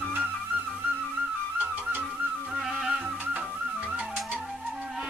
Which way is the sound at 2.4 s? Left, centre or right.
Centre.